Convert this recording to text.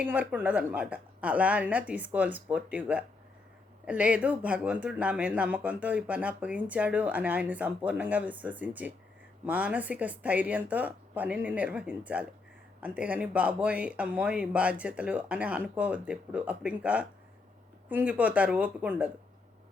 Work ఉండదన్నమాట. అలా అయినా తీసుకోవాలి స్పోర్టివ్గా. లేదు భగవంతుడు నా మీద నమ్మకంతో ఈ పని అప్పగించాడు అని ఆయన సంపూర్ణంగా విశ్వసించి మానసిక స్థైర్యంతో పనిని నిర్వహించాలి. అంతేగాని బాబోయ్ అమ్మోయ్ బాధ్యతలు అని అనుకోవద్దు ఎప్పుడు. అప్పుడు ఇంకా కుంగిపోతారు, ఓపిక ఉండదు.